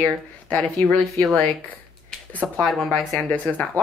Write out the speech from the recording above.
That if you really feel like the supplied one by SanDisk is not